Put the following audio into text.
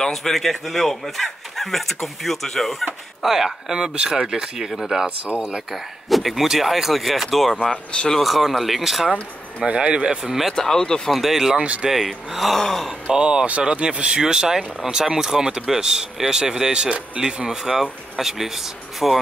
Anders ben ik echt de lul met de computer zo. Oh ja, en mijn beschuit ligt hier inderdaad. Oh, lekker. Ik moet hier eigenlijk rechtdoor, maar zullen we gewoon naar links gaan? Dan rijden we even met de auto van D langs D. Oh, zou dat niet even zuur zijn? Want zij moet gewoon met de bus. Eerst even deze lieve mevrouw, alsjeblieft. Voorrang.